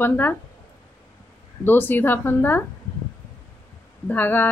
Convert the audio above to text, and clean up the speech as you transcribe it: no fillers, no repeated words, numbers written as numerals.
फंदा, 2 सीधा फंदा, धागा।